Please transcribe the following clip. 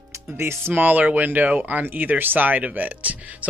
the smaller window on either side of it. So